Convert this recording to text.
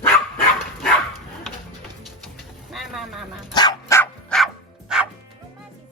มามามามา